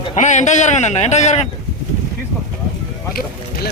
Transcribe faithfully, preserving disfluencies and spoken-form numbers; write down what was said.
అన్న, ఎంట జరగండి అన్న, ఎంట జరగండి.